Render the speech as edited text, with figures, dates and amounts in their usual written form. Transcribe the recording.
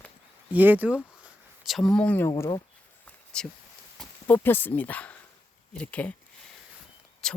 얘도 접목용으로 지금 뽑혔습니다. 이렇게.